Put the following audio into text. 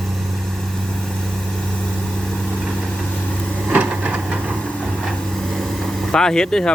ปลาเห็ดด้วยครับ